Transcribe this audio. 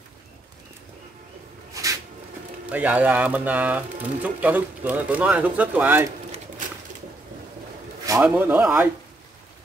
Bây giờ là mình xúc cho tụi nó ăn xúc xích các bạn. Rồi mưa nữa rồi.